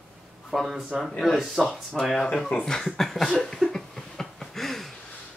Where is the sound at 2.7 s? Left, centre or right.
Centre.